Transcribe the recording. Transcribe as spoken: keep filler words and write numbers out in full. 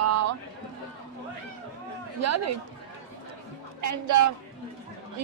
Wow. Yummy. And uh,